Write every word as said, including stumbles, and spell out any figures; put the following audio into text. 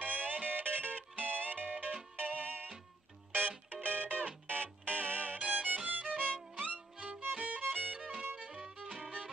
(no speech)